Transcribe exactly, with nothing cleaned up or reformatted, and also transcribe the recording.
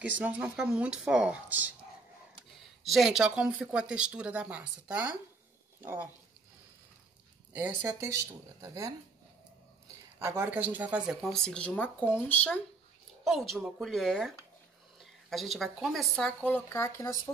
Porque senão, senão fica muito forte. Gente, ó como ficou a textura da massa, tá? Ó. Essa é a textura, tá vendo? Agora, o que a gente vai fazer? Com o auxílio de uma concha ou de uma colher, a gente vai começar a colocar aqui nas